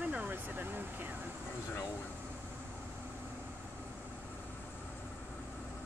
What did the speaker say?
Or was it a new cannon? It was an old one.